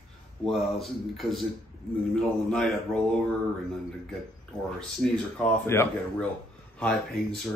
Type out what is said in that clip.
Well, because in the middle of the night I'd roll over and then get, or sneeze or cough, and I'd get a real high pain surge.